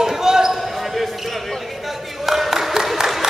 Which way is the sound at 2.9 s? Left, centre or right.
Centre.